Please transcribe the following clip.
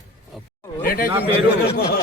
నా పేరు.